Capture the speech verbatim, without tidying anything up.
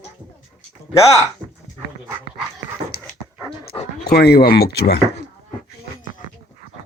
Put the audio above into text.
야! 고양이 밥 먹지 마.